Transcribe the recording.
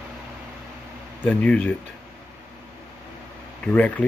Then use it directly.